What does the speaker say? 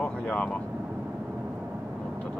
Ohjaamo. Mutta.